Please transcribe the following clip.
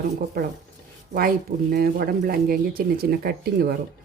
கொப்பளம், வாய் புண்ணு, உடம்புல அங்கங்கே சின்ன சின்ன கட்டிங்க வரும்.